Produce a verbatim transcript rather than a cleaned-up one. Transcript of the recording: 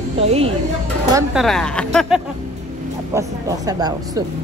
Ito eh, kontra. Tapos ito, sabaw, soup.